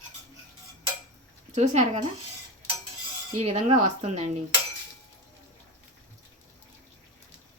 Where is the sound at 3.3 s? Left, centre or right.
Right.